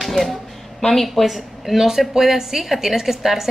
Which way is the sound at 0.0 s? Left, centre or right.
Centre.